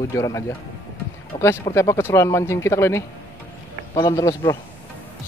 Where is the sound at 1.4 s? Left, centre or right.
Centre.